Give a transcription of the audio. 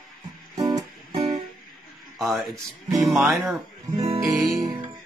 It's B minor, A,